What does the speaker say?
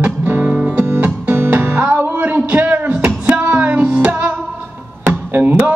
I wouldn't care if the time stopped and no.